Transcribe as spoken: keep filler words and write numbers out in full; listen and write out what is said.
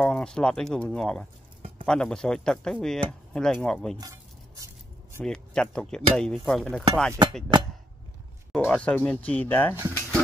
ងស្លុតអីគឺវាងាប់ហើយ ប៉ុន្តែបើស្រោចទឹកទៅវាលែងងាប់វិញ វាចាត់ទុកជាដីវិញ ក៏វានៅខ្លាចតិចតិចដែរ ក៏អត់សូវមានជីដែរ។